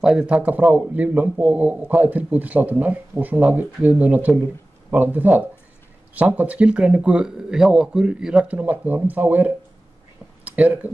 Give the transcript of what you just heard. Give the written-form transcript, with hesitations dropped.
Bæði taka frá líflömb og hvað er tilbúið til slátrunar og svona viðmiðunartölur varðandi það. Samkvæmt skilgreiningu hjá okkur í ræktunarmarkmiðunum þá er